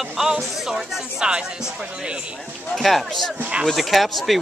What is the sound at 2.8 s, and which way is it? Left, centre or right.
A woman's voice, centre.